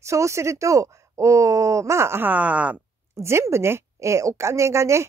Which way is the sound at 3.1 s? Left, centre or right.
Right.